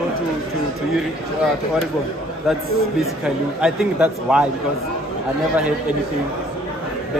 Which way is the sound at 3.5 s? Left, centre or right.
Centre.